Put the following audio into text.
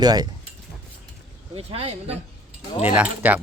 รื่อย ไม่ใช่ มันต้อง ๆนี่นะจาก